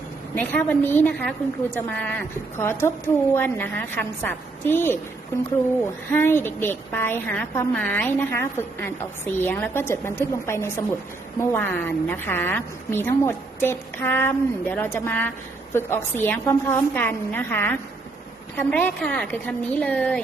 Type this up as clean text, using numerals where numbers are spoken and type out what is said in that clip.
ในคาบวันนี้นะคะ คุณครูจะมาขอทบทวนนะคะคำศัพท์ที่คุณครูให้เด็กๆไปหาความหมายนะคะ ฝึกอ่านออกเสียง แล้วก็จดบันทึกลงไปในสมุดเมื่อวานนะคะ มีทั้งหมด 7 คำ เดี๋ยวเราจะมาฝึกออกเสียงพร้อมๆกันนะคะ คำแรกค่ะคือคำนี้เลย